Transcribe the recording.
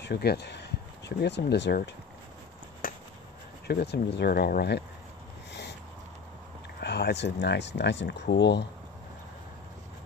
She'll get some dessert. She'll get some dessert, all right. Oh, it's nice and cool.